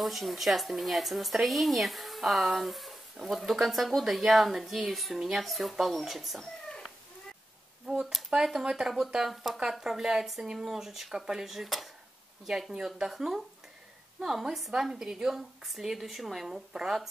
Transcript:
Очень часто меняется настроение, а вот до конца года, я надеюсь, у меня все получится. Вот, поэтому эта работа пока отправляется, немножечко полежит, я от нее отдохну. Ну а мы с вами перейдем к следующему моему процессу.